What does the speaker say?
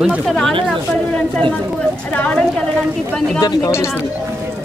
ఒకసారి రాళ్ళు తప్ప చూడండి సార్, మాకు రావడానికి వెళ్ళడానికి ఇబ్బందిగా ఉంది ఇక్కడ.